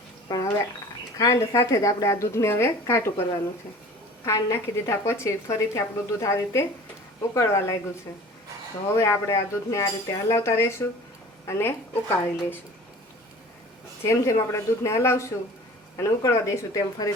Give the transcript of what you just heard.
પણ હવે ખાંડ સાથે જ આપણે આ દૂધને હવે ઘાટું કરવાનું છે. ખાંડ નાખી દીધા પછી ફરીથી આપણું દૂધ આ રીતે ઉકળવા લાગ્યું છે. તો હવે આપણે આ દૂધને આ રીતે હલાવતા રહીશું અને ઉકાળી લઈશું. જેમ જેમ આપણે દૂધને હલાવશું અને ઉકળવા દઈશું તેમ ફરી.